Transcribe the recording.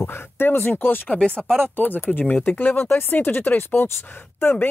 Temos encosto de cabeça para todos aqui, o de meio tem que levantar, e cinto de 3 pontos também.